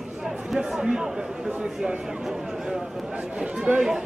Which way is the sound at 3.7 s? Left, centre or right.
Right.